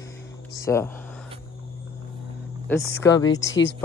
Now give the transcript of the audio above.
So this is gonna be cheese.